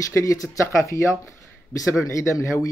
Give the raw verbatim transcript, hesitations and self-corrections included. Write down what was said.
الإشكالية الثقافية بسبب انعدام الهوية.